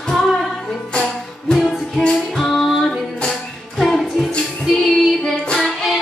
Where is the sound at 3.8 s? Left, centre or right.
Centre.